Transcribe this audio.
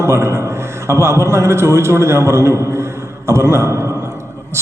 പാടില്ല. അപ്പോൾ അപർണ അങ്ങനെ ചോദിച്ചുകൊണ്ട് ഞാൻ പറഞ്ഞു, അപർണ,